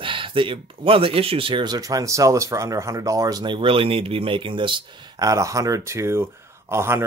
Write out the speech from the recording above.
One of the issues here is they're trying to sell this for under $100, and they really need to be making this at 100 to 100.